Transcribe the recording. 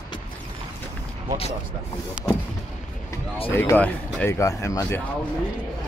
Maksaa sitä jotain? Ei kai, en mä tiedä.